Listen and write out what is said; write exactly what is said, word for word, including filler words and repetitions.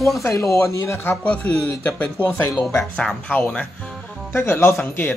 พ่วงไซโลอันนี้นะครับก็คือจะเป็นพ่วงไซโลแบบสามเพลานะ ถ้าเกิดเราสังเกต